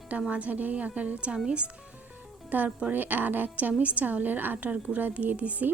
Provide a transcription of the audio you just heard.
একটা মাঝারি আকারের চামিচ। তারপরে আর 1 চামচ চাউলের আটার গুঁড়া দিয়ে দিছি।